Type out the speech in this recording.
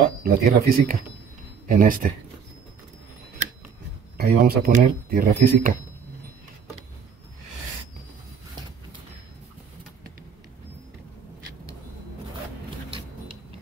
La tierra física en este. Ahí vamos a poner tierra física.